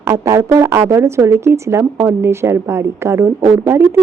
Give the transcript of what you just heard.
আর তারপর আবারও চলে গিয়েছিলাম অন্বেষার বাড়ি, কারণ ওর বাড়িতে।